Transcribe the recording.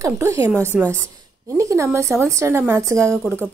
Welcome to Hema's Maths. இன்றைக்கி நம்ம 7th standard மேத்ஸுக்காக கொடுக்க